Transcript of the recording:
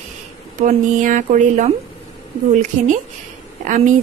পনীয়া কৰি ল'ম ঘোলখিনি। আমি।